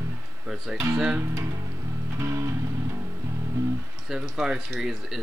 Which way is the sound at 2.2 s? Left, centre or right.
Right.